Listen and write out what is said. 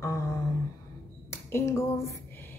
Ingles.